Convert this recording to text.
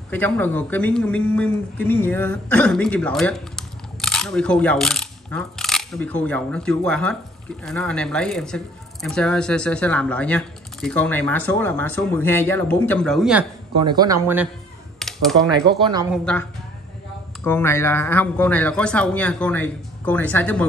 Cái chống lội ngược cái miếng kim loại á, nó bị khô dầu nè, nó bị khô dầu, nó chưa qua hết. Nó anh em lấy em sẽ làm lại nha. Thì con này mã số là mã số 12, giá là 450 nha. Con này có nông anh em. Rồi con này có nông không ta? Con này là không, con này là có sâu nha. Con này size tới 10.